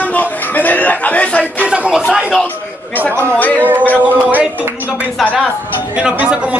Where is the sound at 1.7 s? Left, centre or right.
Centre.